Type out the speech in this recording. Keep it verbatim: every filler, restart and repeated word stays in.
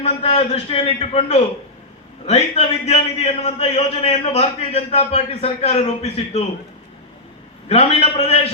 ಎನ್ನುವಂತಹ ದೃಷ್ಟಿಯನ್ನಿಟ್ಟುಕೊಂಡು ರೈತ ವಿದ್ಯಾನಿಧಿ ಎನ್ನುವಂತ ಯೋಜನೆಯನ್ನು ಭಾರತೀಯ ಜನತಾ ಪಾರ್ಟಿ ಸರ್ಕಾರ ರೂಪಿಸಿತ್ತು. ಗ್ರಾಮೀಣ ಪ್ರದೇಶ.